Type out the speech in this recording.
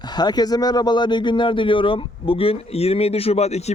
Herkese merhabalar, iyi günler diliyorum. Bugün 27 Şubat.